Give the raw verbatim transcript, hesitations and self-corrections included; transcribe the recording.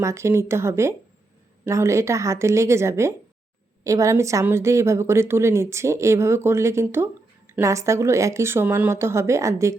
মাখিয়ে নিতে হবে, নাহলে এটা হাতে লেগে যাবে। এবার আমি চামচ দিয়ে এভাবে করে তুলে নিচ্ছি। এইভাবে করলে কিন্তু নাস্তাগুলো একই সমান মতো হবে আর দেখতে।